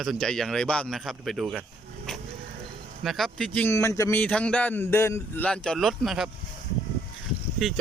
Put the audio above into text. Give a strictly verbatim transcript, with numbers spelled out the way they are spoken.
น่าสนใจอย่างไรบ้างนะครับไปดูกัน นะครับ ที่จริงมันจะมีทั้งด้านเดินลานจอดรถนะครับ ที่จ